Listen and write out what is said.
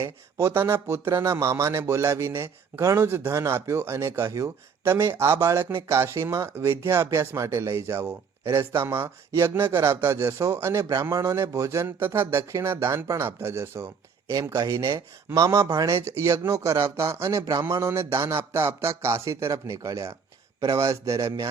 પોતાના પુત્રના મામાને બોલાવીને ઘણું જ ધન આપ્યું અને કહ્યું, તમે આ બાળકને કાશીમાં વિદ્યા અભ્યાસ માટે લઈ જાઓ. રસ્તામાં યજ્ઞ કરાવતા જશો અને બ્રાહ્મણોને ભોજન તથા દક્ષિણા દાન પણ આપતા જશો. એમ કહીને મામા ભાણેજ યજ્ઞો કરાવતા અને બ્રાહ્મણોને દાન આપતા આપતા કાશી તરફ નીકળ્યા. પ્રવાસ દરમિયાન.